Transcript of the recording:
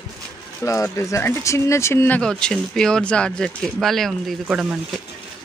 Flower design అంటే చిన్న చిన్నగా వచ్చింది ప్యూర్ జార్జెట్కి. భలే ఉంది ఇది కూడా మనకి.